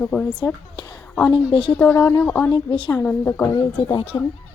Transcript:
করেছে অনেক বেশি। তো ওরা অনেক অনেক বেশি আনন্দ করে। যে দেখেন।